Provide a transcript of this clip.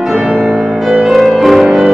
(no speech)